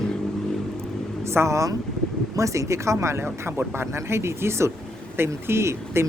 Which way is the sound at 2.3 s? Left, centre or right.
Right.